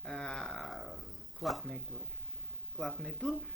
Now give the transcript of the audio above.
Класний тур. Класний тур.